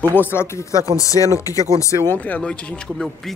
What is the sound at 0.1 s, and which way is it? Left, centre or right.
Speech, left.